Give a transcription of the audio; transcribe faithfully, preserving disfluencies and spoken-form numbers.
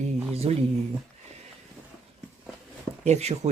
З олією. Якщо хочете.